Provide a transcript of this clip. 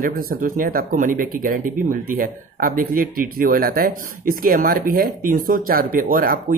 100% संतुष्ट नहीं है तो आपको मनी बैक की गारंटी भी मिलती है। आप देख लीजिए tea tree oil आता है, इसकी MRP है 304 रुपये और आपको।